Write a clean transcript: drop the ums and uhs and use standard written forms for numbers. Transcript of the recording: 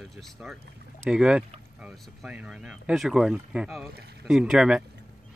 Just start. Yeah, go ahead. Oh, it's playing right now. It's recording. Yeah. Oh, okay. You can turn it.